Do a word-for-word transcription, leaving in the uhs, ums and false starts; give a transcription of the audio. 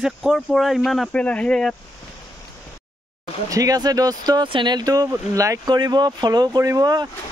ক'ৰ পৰা ইমান আপেল আহে ইয়াত? ঠিক আছে দোস্ত, চেনেলটো লাইক কৰিব, ফ'ল' কৰিব।